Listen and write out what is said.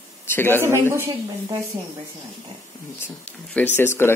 6 गिलास जैसे mango shake बनता है सेम वैसे बनता है। अच्छा, फिर से इसको।